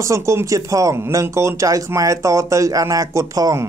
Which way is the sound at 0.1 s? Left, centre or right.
Right.